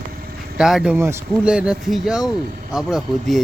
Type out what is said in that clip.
ટાઢમાં સ્કૂલે નથી જવું, આપણે શોધીએ.